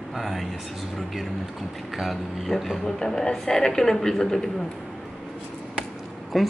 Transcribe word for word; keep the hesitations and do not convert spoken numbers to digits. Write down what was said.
Ai, essas blogueiras é muito complicado, vida. Meu povo tava... É sério aqui o nebulizador aqui do lado. Como